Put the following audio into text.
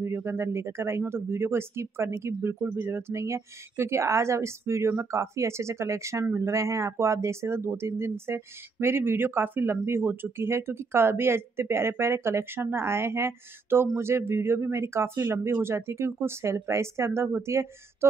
Video के अंदर लेकर कर आई हूँ। तो वीडियो को स्किप करने की बिल्कुल भी ज़रूरत नहीं है, क्योंकि आज आप इस वीडियो में काफ़ी अच्छे अच्छे कलेक्शन मिल रहे हैं आपको। आप देख सकते हो 2-3 दिन से मेरी वीडियो काफ़ी लंबी हो चुकी है, क्योंकि कभी इतने प्यारे प्यारे कलेक्शन आए हैं तो मुझे वीडियो भी मेरी काफ़ी लंबी हो जाती है, क्योंकि कुछ सेल प्राइस के अंदर होती है। तो।